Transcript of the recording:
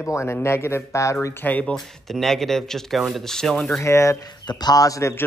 And a negative battery cable. The negative just going to the cylinder head, the positive just